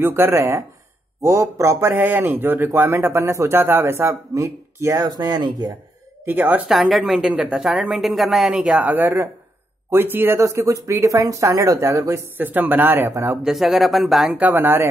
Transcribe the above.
कर रहे हैं वो प्रॉपर है या नहीं, जो रिक्वायरमेंट अपन ने सोचा था वैसा मीट किया है उसने या नहीं किया, ठीक है। और स्टैंडर्ड मेंटेन करता है। स्टैंडर्ड मेंटेन करना यानी क्या, अगर कोई चीज़ है तो उसके कुछ pre defined standard होते हैं। अगर कोई सिस्टम बना रहे हैं अपन, अब जैसे अगर अपन बैंक का बना रहे हैं।